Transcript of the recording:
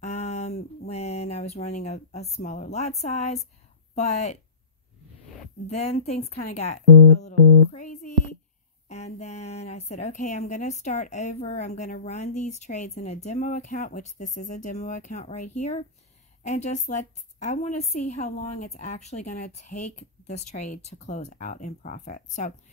when I was running a smaller lot size, but then things kind of got a little crazy. And then I said, okay, I'm going to start over. I'm going to run these trades in a demo account, which this is a demo account right here. And just I want to see how long it's actually going to take this trade to close out in profit. So